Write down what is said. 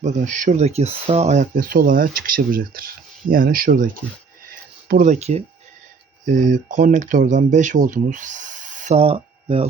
Bakın şuradaki sağ ayak ve sol ayağa çıkış yapacaktır. Yani şuradaki. Buradaki konnektörden 5 voltumuz sağ veya